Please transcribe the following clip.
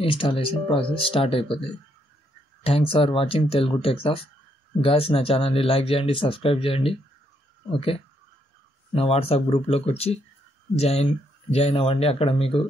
Installation process start అయిపోతుంది. Thanks for watching Telugu Techsoft. Guys, నా ఛానల్ని లైక్ చేయండి, సబ్స్క్రైబ్ చేయండి. ఓకే, నా వాట్సాప్ గ్రూప్లోకి వచ్చి జాయిన్ అవ్వండి. అక్కడ మీకు